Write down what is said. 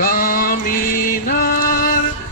Caminar.